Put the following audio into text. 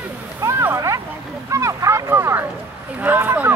Ik wil gewoon.